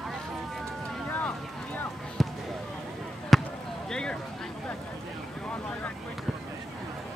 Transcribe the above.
Jaeger.